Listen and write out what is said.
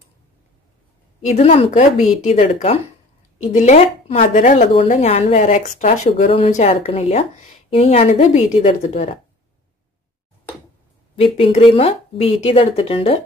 ഇത് നമുക്ക് ബീറ്റ് ചെയ്തെടുക്കാം. ഇതിലെ മധുരം ഉള്ളതുകൊണ്ട് ഞാൻ വേറെ എക്സ്ട്രാ ഷുഗർ ഒന്നും ചേർക്കണില്ല. ഇനി ഞാനിത് ബീറ്റ് ചെയ്തെടുത്തിട്ട് വരാം. Whipping cream beat ചെയ്തെടുത്തിട്ടുണ്ട്.